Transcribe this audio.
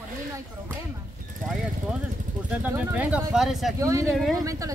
Por mí no hay problema. Vaya, entonces, usted también venga, párese aquí, mire, ve.